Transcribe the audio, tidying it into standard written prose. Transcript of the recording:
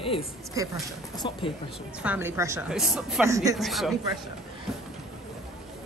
It is. It's peer pressure. It's not peer pressure. It's family pressure. It's not family pressure. It's family pressure.